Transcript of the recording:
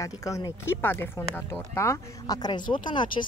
Adică în echipa de fondator, da? A crezut în acest